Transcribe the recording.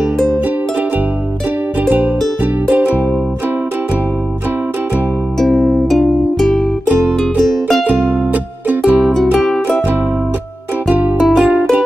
(no speech)